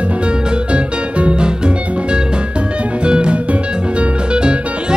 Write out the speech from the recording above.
(no speech)